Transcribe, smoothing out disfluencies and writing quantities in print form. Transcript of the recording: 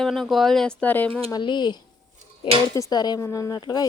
ఏమైనా గోల చేస్తారేమో, మళ్ళీ ఏడిపిస్తారేమో అన్నట్లుగా.